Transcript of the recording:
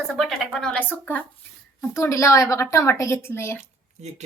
बटाटा बनवलाय सुक्का आणि तोंडी लावाय बघा टमाटर घेतलंय. एक.